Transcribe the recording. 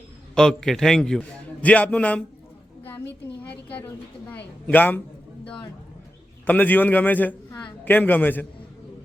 Okay, thank you. જી, આપનું નામ? ગામિત નિહારિકા રોહિતભાઈ. ગામ? દોણ. તમને જીવન ગમે છે? હા. કેમ ગમે છે?